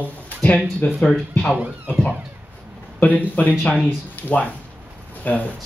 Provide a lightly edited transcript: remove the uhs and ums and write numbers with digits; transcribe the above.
10 to the third power apart. But in Chinese, one.